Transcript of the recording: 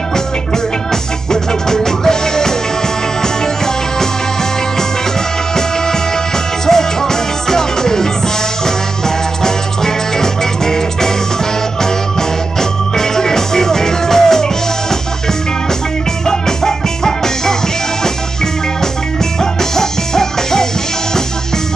Where we live. So come and stop this.